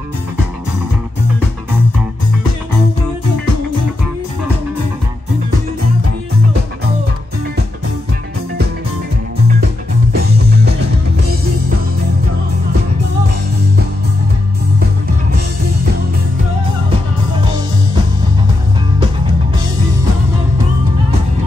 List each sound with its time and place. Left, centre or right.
10.1 s music: right